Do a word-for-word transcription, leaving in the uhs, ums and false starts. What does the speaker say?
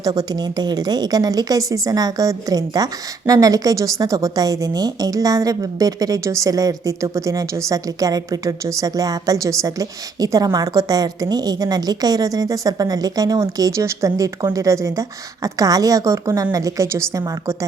ತಗೋತೀನಿ ಅಂತ ಹೇಳಿದೆ. ಈಗ ನಲ್ಲಿಕಾಯಿ ಸೀಸನ್ ಆಗೋದ್ರಿಂದ ನಾನು ನಲ್ಲಿಕಾಯಿ ಜ್ಯೂಸನ್ನ ತಗೋತಾ ಇದ್ದೀನಿ. ಇಲ್ಲಾಂದರೆ ಬೇರೆ ಬೇರೆ ಜ್ಯೂಸ್ ಎಲ್ಲ ಇರ್ತಿತ್ತು, ಪುದೀನ ಜ್ಯೂಸ್ ಆಗಲಿ, carrot beetroot juice ಆಗಲಿ, ಆ್ಯಪಲ್ ಜ್ಯೂಸ್ ಆಗಲಿ, ಈ ಥರ ಮಾಡ್ಕೋತಾ ಇರ್ತೀನಿ. ಈಗ ನಲ್ಲಿಕಾಯಿ ಇರೋದ್ರಿಂದ ಸ್ವಲ್ಪ ನಲ್ಲಿಕಾಯಿನೇ ಒಂದು ಕೆ ಜಿ ಅಷ್ಟು ತಂದು ಇಟ್ಕೊಂಡಿರೋದ್ರಿಂದ ಅದು ಖಾಲಿ ಆಗೋವರೆಗೂ ನಾನು ನಲ್ಲಿಕಾಯಿ ಜ್ಯೂಸನ್ನೇ ಮಾಡ್ಕೋತಾ.